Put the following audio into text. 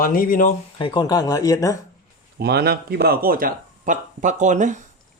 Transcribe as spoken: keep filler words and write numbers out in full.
วันนี้พี่น้องให้ค่อนข้างละเอียดนะ มานะพี่บ่าวก็จะผัดผักก่อนนะ